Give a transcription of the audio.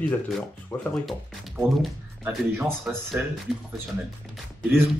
Utilisateur, soit fabricant. Pour nous, l'intelligence reste celle du professionnel. Et les outils